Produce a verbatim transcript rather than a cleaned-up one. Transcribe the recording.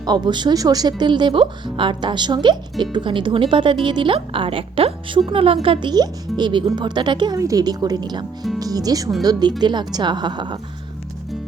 অবশ্যই সর্ষের তেল দেব, আর তার সঙ্গে একটুখানি ধনে পাতা দিয়ে দিলাম, আর একটা শুকনো লঙ্কা দিয়ে এই বেগুন ভর্তাটাকে আমি রেডি করে নিলাম। কী যে সুন্দর দেখতে লাগছে, আহা হা হা।